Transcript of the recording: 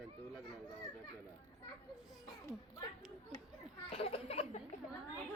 त्यांच्या लग्नाला जावायचं आपल्याला.